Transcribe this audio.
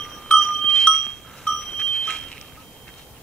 (no speech)